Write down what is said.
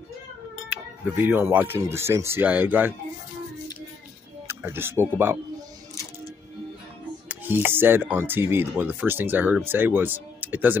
The video I'm watching, the same CIA guy I just spoke about, he said on TV, one of the first things I heard him say was, it doesn't